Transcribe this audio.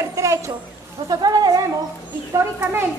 Pertrecho. Nosotros le debemos históricamente.